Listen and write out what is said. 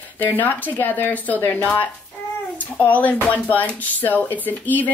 They're not together, so they're not all in one bunch. So it's an even